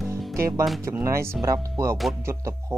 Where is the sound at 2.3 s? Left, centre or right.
Right.